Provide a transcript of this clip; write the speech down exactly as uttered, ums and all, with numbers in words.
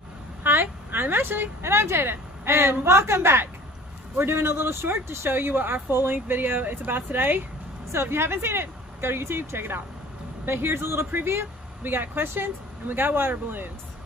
Hi, I'm Ashley. And I'm Jada. And welcome back. We're doing a little short to show you what our full-length video is about today. So if you haven't seen it, go to YouTube, check it out. But here's a little preview. We got questions and we got water balloons.